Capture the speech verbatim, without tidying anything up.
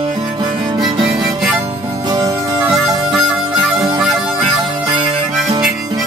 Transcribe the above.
(no speech)